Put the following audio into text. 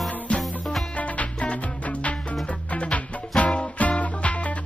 (no speech)